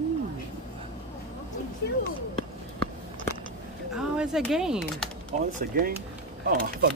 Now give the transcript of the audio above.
Oh, it's a game. Oh, it's a game? Oh, I thought.